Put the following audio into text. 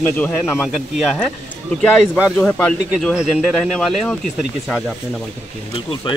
में जो है नामांकन किया है, तो क्या इस बार जो है पार्टी के जो है एजेंडे रहने वाले हैं और किस तरीके से आज आपने नामांकन किया है? बिल्कुल सही।